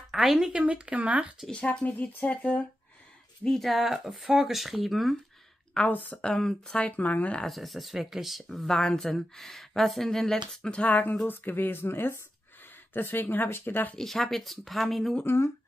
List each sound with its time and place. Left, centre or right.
0.1 s speech: centre
0.5 s speech: right
1.7 s speech: left
3.4 s speech: centre
5.8 s speech: left
6.2 s speech: left
6.8 s speech: left
7.4 s speech: centre
8.6 s speech: centre
9.3 s speech: centre
10.9 s speech: left
12.9 s speech: left
13.9 s speech: centre